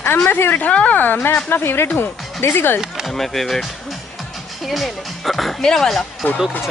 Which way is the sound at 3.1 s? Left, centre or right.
Centre.